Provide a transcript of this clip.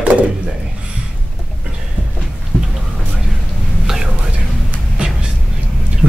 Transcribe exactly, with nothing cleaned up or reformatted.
To do today?